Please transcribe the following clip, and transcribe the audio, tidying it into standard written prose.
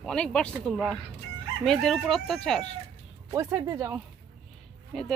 অনেক বাড়ছো তোমরা, মেয়েদের উপর অত্যাচার। ওই সাইডে যাও, মেয়েদের।